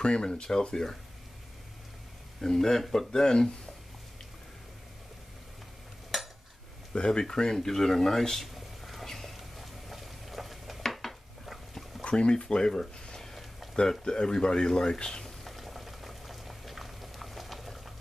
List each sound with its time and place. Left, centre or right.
0.0 s speech: left
2.4 s speech: centre
3.1 s speech: centre
6.1 s cutlery: centre
6.9 s speech: left
7.5 s speech: centre
8.5 s a sound: centre
9.0 s a sound: centre
10.9 s dishes: centre
12.0 s speech: left
13.2 s a sound: centre
13.7 s speech: left
15.2 s boiling: centre